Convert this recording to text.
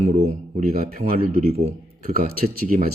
우리가 평화를 누리고 그가 채찍에 맞.